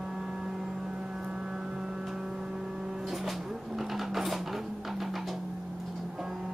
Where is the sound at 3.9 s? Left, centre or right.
Centre.